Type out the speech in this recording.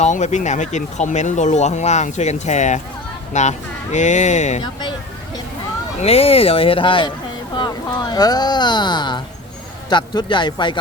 น้องไปปิ้งแหนมให้กิน คอมเมนต์รัวๆข้างล่างช่วยกันแชร์นะ นี่ เดี๋ยวไปเฮ็ดให้ นี่เดี๋ยวไปเฮ็ดให้ เฮ็ดให้พ่อ เออ จัดชุดใหญ่ไฟกะ